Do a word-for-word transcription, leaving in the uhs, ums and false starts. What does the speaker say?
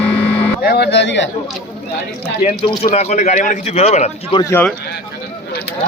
Train তো উঁচু না করলে গাড়ি মানে কিছু বেরোবে না, কি করে কি হবে?